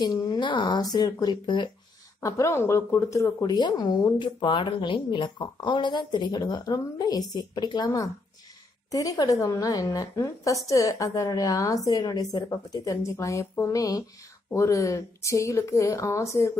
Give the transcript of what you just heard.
சின்ன ஆசிரியர் குறிப்பு, அப்புறம் உங்களுக்கு கொடுத்துருக்கக்கூடிய 3 பாடல்களின் விளக்கம். அவ்வளோதான் திரிகடுகம். ரொம்ப ஈஸி. படிக்கலாமா? திரிகடுகம்னா என்ன? ஃபர்ஸ்ட் அதனுடைய ஆசிரியருடைய சிறப்பை பற்றி தெரிஞ்சுக்கலாம். எப்பவுமே ஒரு செய்யுளுக்கு ஆசிரியர்